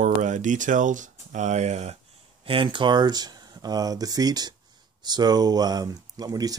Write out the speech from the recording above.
Detailed. I hand carved the feet, so a lot more detailed.